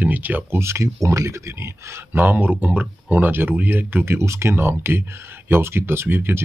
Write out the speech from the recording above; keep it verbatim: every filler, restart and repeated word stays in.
नीचे आपको उसकी उम्र लिख देनी है। नाम और उम्र होना जरूरी है, क्योंकि उसके नाम के या उसकी तस्वीर के।